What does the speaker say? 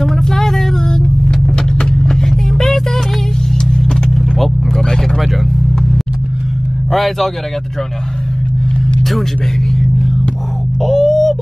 I'm gonna fly that bug. Well, I'm going back in for my drone. All right, it's all good. I got the drone now. Tunji, baby. Oh.